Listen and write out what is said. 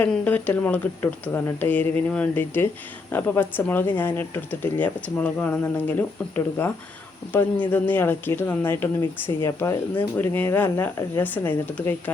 2 വറ്റൽമുളക് ഇട്ട് കൊടുത്തതാണ് കേട്ടോ എരിവിന് വേണ്ടിയിട്ട്. അപ്പോൾ പച്ചമുളക് ഞാൻ ഇട്ട് കൊടുത്തിട്ടില്ല. പച്ചമുളക് വേണമെന്നുണ്ടെങ്കിലും ഇട്ടെടുക്കുക. അപ്പോൾ ഇനി ഇതൊന്ന് ഇളക്കിയിട്ട് നന്നായിട്ടൊന്ന് മിക്സ് ചെയ്യുക. അപ്പോൾ ഇത് മുരിങ്ങയില നല്ല രസമുണ്ടായിരുന്നു ഇത് കഴിക്കാൻ.